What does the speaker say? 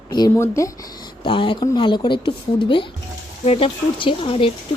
এর মধ্যে। তা এখন ভালো করে একটু ফুটবে, এটা ফুটছে আর একটু।